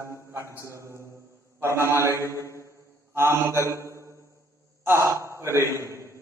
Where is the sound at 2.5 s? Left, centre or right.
Right.